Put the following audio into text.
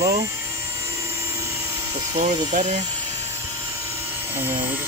Slow. The slower the better. And then we just